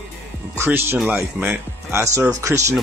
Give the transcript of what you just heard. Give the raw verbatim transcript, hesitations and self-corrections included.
Christian life, man. I serve Christian.